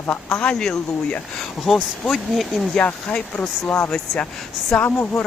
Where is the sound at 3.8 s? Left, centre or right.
Centre.